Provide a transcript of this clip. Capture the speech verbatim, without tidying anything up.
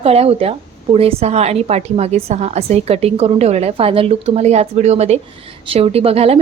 कळ्या होत्या, पुढे सहा आणि पाठीमागे सहा असं हे कटिंग करून ठेवलेलं आहे. फायनल लुक तुम्हाला याच व्हिडिओमध्ये शेवटी बघायला.